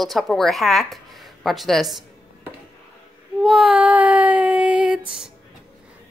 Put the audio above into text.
Tupperware hack. Watch this. What?